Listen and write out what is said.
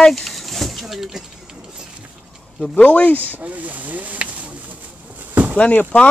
The buoys. Plenty of